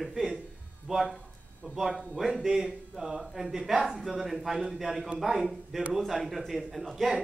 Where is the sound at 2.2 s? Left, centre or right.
Centre.